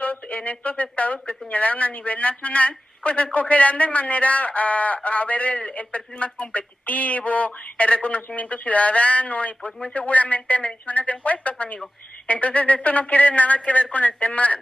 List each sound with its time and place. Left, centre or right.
0.0 s speech: left